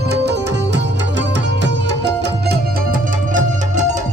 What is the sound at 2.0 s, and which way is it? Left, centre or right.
Music, right.